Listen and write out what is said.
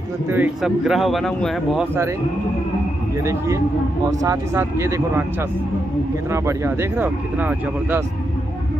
सकते हो एक सब ग्रह बना हुआ है बहुत सारे, ये देखिए। और साथ ही साथ ये देखो राक्षस कितना बढ़िया, देख रहे हो कितना जबरदस्त।